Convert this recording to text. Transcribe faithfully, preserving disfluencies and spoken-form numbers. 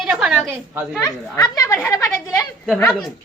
এটা কোন আগে? হ্যাঁ? ফাজিল বেটা। আপনি আবার হেরে পাঠিয়ে দিলেন। আপনি-